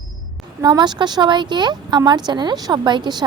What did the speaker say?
নমস্কার সবাইকে, আমার চ্যানেলে সবাইকে।